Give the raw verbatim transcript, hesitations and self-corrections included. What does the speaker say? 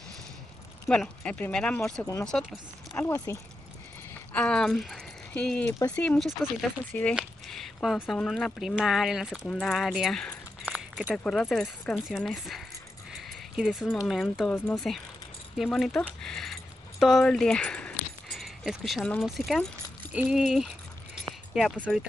Bueno, el primer amor según nosotros, algo así. Um, y pues sí, muchas cositas así de cuando estaba uno en la primaria, en la secundaria, que te acuerdas de esas canciones y de esos momentos, no sé, bien bonito. Todo el día escuchando música. Y ya, pues ahorita.